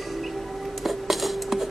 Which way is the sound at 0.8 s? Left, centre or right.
Centre.